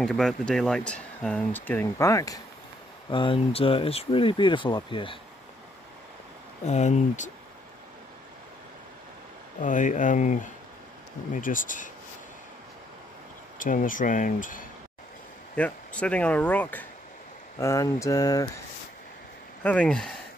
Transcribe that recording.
About the daylight and getting back, and it's really beautiful up here. And I am, let me just turn this round. Yeah, sitting on a rock and having